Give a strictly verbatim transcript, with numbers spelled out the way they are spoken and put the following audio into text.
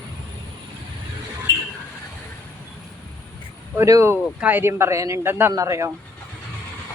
ഒരു കാര്യം പറയാനുണ്ട്. എന്താണെന്നറിയോ?